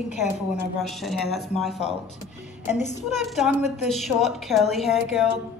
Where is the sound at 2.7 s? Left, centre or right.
Left.